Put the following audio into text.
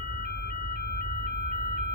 (no speech)